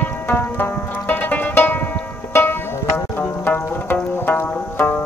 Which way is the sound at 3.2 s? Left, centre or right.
Left.